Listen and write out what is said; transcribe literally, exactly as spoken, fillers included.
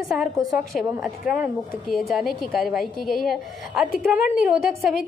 शहर को स्वच्छ एवं अतिक्रमण मुक्त किए जाने की कार्रवाई की गई है। अतिक्रमण निरोधक समिति।